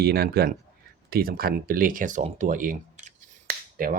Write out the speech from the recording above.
นั่นเพื่อน ที่สำคัญเป็นเลขแค่ 2 ตัวเอง แต่ว่า